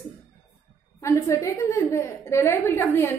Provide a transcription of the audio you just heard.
And if you taken the reliability of the